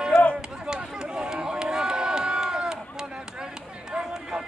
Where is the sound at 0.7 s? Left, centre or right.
Centre.